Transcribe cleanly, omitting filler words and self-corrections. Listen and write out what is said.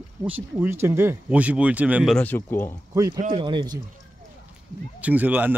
55일째인데 55일째 맨발 하셨고 거의 발등이 안 해요 지금. 증세가 안.